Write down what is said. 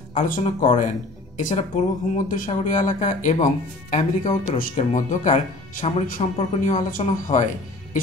আলোচনা করেন। এছাড়া পূর্ব ভূমধ্যসাগরীয় এলাকা এবং আমেরিকা ও তুরস্কের মধ্যকার সামরিক সম্পর্ক নিয়েও আলোচনা হয়। এ।